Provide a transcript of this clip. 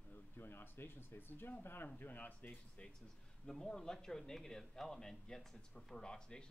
of doing oxidation states. The general pattern of doing oxidation states is the more electronegative element gets its preferred oxidation.